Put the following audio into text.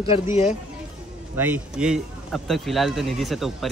कर दी है। भाई ये अब तक फिलहाल तो निधि से तो ऊपर।